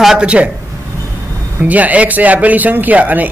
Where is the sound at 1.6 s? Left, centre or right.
Right.